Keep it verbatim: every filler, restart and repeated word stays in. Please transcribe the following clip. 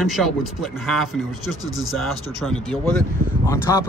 Clamshell would split in half, and it was just a disaster trying to deal with it. On top